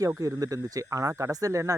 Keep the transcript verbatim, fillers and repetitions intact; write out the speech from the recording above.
இருந்துட்டு இருந்துச்சு. ஆனால் கடைசியில் என்ன?